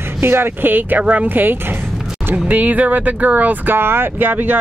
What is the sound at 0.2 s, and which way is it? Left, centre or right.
Speech, right.